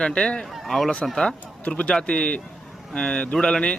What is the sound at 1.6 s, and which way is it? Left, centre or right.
Speech, left.